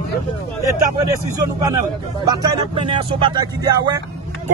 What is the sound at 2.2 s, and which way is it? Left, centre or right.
Speech, centre.